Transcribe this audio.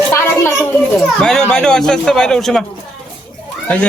বাইরে বাইরে, আস্তে আস্তে বাইরে উঠে মা। এই যে।